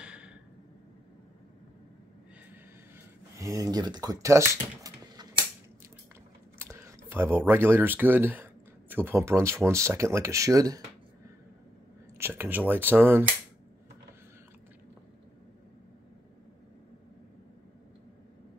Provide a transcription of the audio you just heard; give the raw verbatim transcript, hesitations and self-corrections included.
And give it the quick test. five volt regulator's good. Fuel pump runs for one second like it should. Check engine lights on.